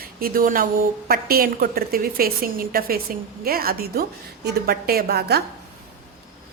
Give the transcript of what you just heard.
ಇದು ನಾವು ಪಟ್ಟಿ ಏನು ಕೊಟ್ಟಿರ್ತೀವಿ ಫೇಸಿಂಗ್, ಇಂಟರ್ಫೇಸಿಂಗ್ಗೆ, ಅದಿದು. ಇದು ಬಟ್ಟೆಯ ಭಾಗ.